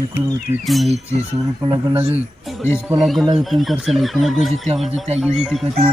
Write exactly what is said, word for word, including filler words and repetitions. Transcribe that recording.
করবো তুই তুমি এই যে ছোট পোলাগ লাগে, যে পোলাগ লাগে প্রেম করছে, এই পোলাগ যেতে আবার যদি আইয়ে যেতে কয় তোমার।